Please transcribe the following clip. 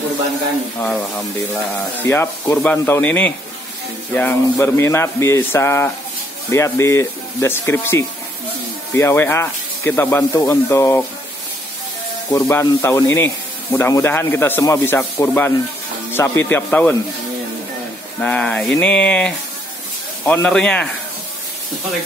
Kurbankan. Alhamdulillah. Siap kurban tahun ini. Yang berminat bisa lihat di deskripsi. Via WA kita bantu untuk kurban tahun ini. Mudah-mudahan kita semua bisa kurban sapi tiap tahun. Nah, ini ownernya.